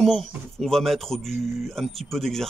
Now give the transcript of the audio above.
On va mettre un petit peu d'exercice.